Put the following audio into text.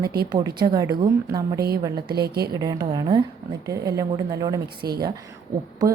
എന്നിട്ട് ഈ പൊടിച്ച കടുകും നമ്മുടെ ഈ വെള്ളത്തിലേക്ക് ഇടേണ്ടതാണ്. എന്നിട്ട് എല്ലാം കൂടി നല്ലോണം മിക്സ് ചെയ്യുക. ഉപ്പ്